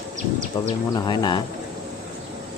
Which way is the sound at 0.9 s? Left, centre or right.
Centre.